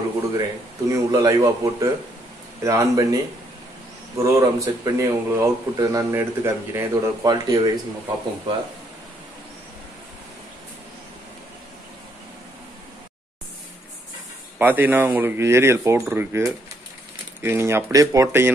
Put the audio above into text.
உங்களுக்கு கொடுக்குறேன். துணி உள்ள லைவாக போட்டு இதை ஆன் பண்ணி ப்ரோக்ராம் செட் பண்ணி உங்களுக்கு அவுட்புட் என்னன்னு எடுத்து காமிக்கிறேன். இதோட குவாலிட்டியை வைஸ் நம்ம பார்ப்போம். இப்போ பார்த்தீங்கன்னா உங்களுக்கு ஏரியல் பவுட்ரு இருக்குது. இது நீங்கள் அப்படியே போட்டீங்கன்னா.